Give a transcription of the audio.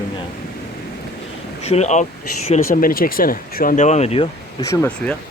Ya. Şunu al, şöyle sen beni çeksene. Şu an devam ediyor. Düşürme suya.